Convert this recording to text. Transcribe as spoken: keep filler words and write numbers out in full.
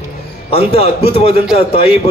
ಅಂತ ಅದ್ಭುತವಾದಂತಹ ತಾಯಿ.